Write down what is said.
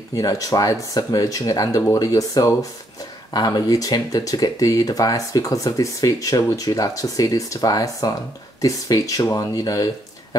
You know, tried submerging it underwater yourself? Are you tempted to get the device because of this feature? Would you like to see this device on this feature on, you know, a